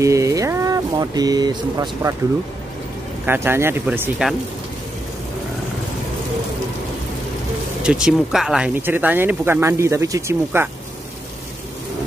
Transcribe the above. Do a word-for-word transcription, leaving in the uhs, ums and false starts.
Ya, mau disemprot-semprot dulu, kacanya dibersihkan, cuci muka lah ini ceritanya. Ini bukan mandi tapi cuci muka.